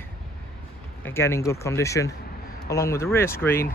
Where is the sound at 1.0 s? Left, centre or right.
Centre.